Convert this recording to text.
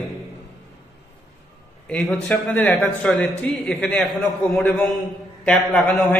এই হচ্ছে আপনাদের অ্যাটাচ টয়লেটটি। এখানে এখনো কোমোড এবং ট্যাপ লাগানো হয়।